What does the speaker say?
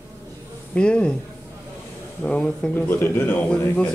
Yeah. The only thing is But what they did in Overhead.